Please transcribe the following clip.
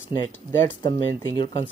Net. That's the main thing. Your